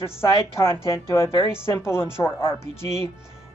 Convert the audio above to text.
Side content to a very simple and short RPG.